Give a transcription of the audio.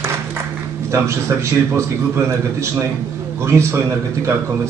Witam przedstawicieli Polskiej Grupy Energetycznej, Górnictwo i Energetyka Konwencyjna.